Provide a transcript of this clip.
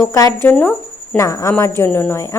তো কার জন্য? না, আমার জন্য নয়।